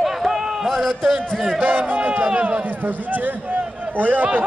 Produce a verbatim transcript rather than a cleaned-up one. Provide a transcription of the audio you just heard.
Mare atenție, două minute aveți la dispoziție. O ia pe